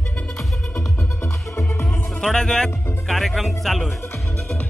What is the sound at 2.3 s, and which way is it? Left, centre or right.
Speech, centre.